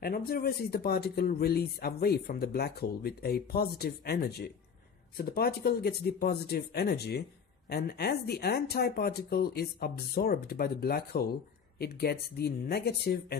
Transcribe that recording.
An observer sees the particle release away from the black hole with a positive energy. So the particle gets the positive energy, and as the antiparticle is absorbed by the black hole, it gets the negative